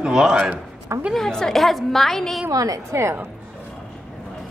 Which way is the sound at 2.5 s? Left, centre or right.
Right.